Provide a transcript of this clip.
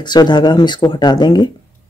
Extra धागा हम इसको हटा देंगे।